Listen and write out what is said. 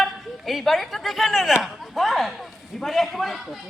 এইবারে একটা দেখে নে না। হ্যাঁ, এবারে একেবারে।